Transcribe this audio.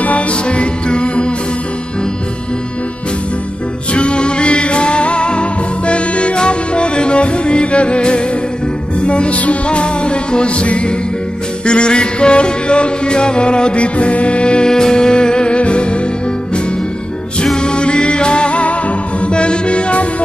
Sei tu. Giulia, del mio amore non ridere, non supare così il ricordo che avrò di te. Giulia, del mio amore.